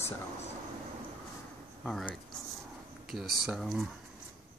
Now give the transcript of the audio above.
South. Alright, guess.